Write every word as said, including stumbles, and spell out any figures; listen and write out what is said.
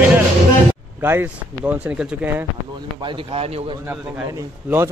Guys launch से निकल चुके हैं। लॉन्च में भाई दिखाया नहीं होगा इसने आपको। दिखाया नहीं। लॉन्च।